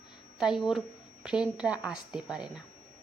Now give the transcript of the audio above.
তাই ওর ফ্রেন্ডরা আসতে পারে না।